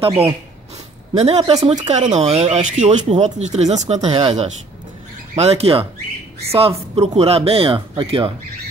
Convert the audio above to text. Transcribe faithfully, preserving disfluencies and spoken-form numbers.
Tá bom. Não é nem uma peça muito cara, não. Eu acho que hoje por volta de trezentos e cinquenta reais, acho. Mas aqui, ó. Só procurar bem, ó. Aqui, ó.